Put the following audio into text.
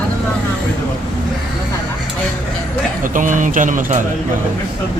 Ano mga masala? Ay, Itong chana masala.